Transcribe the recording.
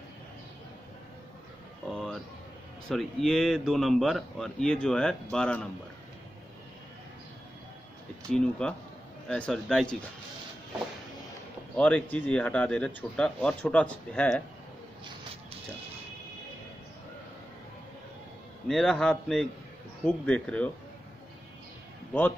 और सॉरी ये 2 नंबर और ये जो है 12 नंबर, ये चीनू का, सॉरी दाइची का। और एक चीज़ ये हटा दे रहे, छोटा और छोटा है। अच्छा, मेरा हाथ में एक हुक देख रहे हो, बहुत।